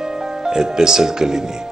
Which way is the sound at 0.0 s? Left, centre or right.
Centre.